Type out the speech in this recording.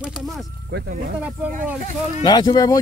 Cuesta más. Cuesta más. Esta la pongo al sol. No la chupe mucho.